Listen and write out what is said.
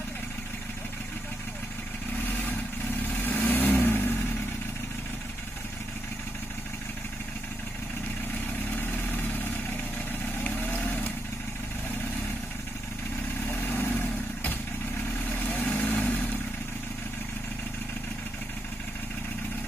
(no speech)